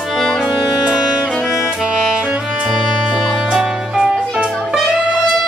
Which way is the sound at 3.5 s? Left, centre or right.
Centre.